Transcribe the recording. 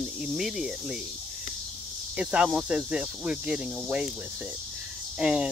Immediately, it's almost as if we're getting away with it. And